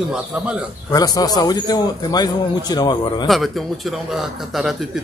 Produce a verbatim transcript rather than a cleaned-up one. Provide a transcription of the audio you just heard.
Continuar trabalhando. Com relação à saúde, tem, um, tem mais um mutirão agora, né? Ah, vai ter um mutirão da catarata.